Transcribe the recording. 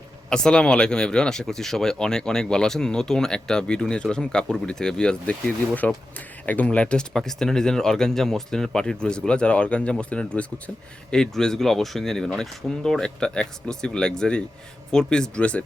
আসসালামু আলাইকুম এভরিওয়ান, আশা করছি সবাই অনেক অনেক ভালো আছেন। নতুন একটা ভিডিও নিয়ে চলে আসলাম কাপড় বিডি থেকে। ভিউয়ার্স, দেখিয়ে দিব সব একদম লেটেস্ট পাকিস্তানি ডিজাইনের অর্গানজা মসলিনের পার্টি ড্রেসগুলো। যারা অর্গানজা মসলিনের ড্রেস করছেন, এই ড্রেসগুলো অবশ্যই নিয়ে নেবেন। অনেক সুন্দর একটা exclusive luxury 4 piece dress.